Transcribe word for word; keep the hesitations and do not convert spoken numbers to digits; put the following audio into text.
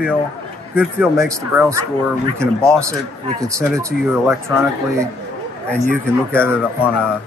Goodfeel makes the Braille score. We can emboss it. We can send it to you electronically, and you can look at it on a